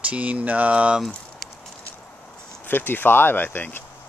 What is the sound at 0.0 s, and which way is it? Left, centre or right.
Mantra, right.